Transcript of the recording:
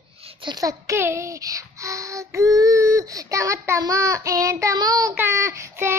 Sasake aku tama-tama entamoka.